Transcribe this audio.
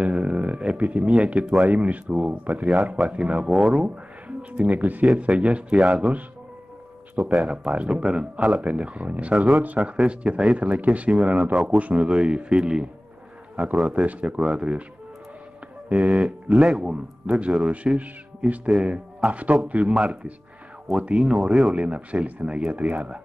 Επιθυμία και του αείμνηστου Πατριάρχου Αθηναγόρου στην εκκλησία της Αγίας Τριάδος, στο Πέρα πάλι. Στο Πέρα. Άλλα 5 χρόνια. Σας ρώτησα χθες και θα ήθελα και σήμερα να το ακούσουν εδώ οι φίλοι ακροατές και ακροάτριες. Λέγουν, δεν ξέρω εσείς, είστε αυτόπτης μάρτης, ότι είναι ωραίο, λέει, να ψέλεις την Αγία Τριάδα.